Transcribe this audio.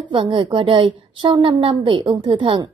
Và người qua đời sau 5 năm bị ung thư thận.